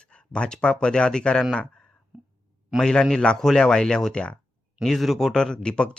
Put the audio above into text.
भाजपा पदाधिकाऱ्यांना महिलांनी लाखोल्या वाहिल्या होत्या. News reporter Deepak.